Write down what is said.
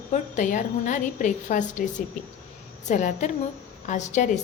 पट तयार होणारी ब्रेकफास्ट रेसिपी. चला तर मग आजच्या.